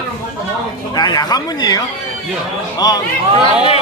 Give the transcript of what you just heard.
야, 야관문이에요? 예. 아.